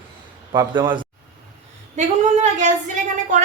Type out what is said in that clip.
পাবদা মাছ। দেখুন বন্ধুরা, গ্যাস জেলে এখানে।